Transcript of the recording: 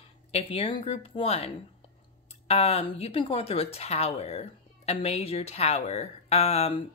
If you're in group one, you've been going through a tower, a major tower.